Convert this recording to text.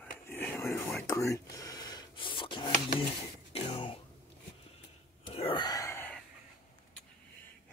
Yeah, you ready for my great fucking idea? Here you go. There.